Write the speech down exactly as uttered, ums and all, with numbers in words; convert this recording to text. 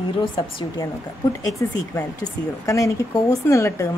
Zero substitute ചെയ്യാൻ നോക്കുക. Put x is equal to zero, കാരണം എനിക്ക് കോസ് എന്നുള്ള ടേം.